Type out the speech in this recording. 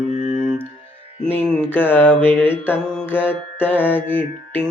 നിൻ കവിൾ തങ്കത്തകിട്ടിൻ.